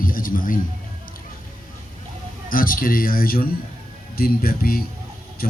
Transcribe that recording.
আজমাইন। আজকের এই আয়োজন দিনব্যাপী।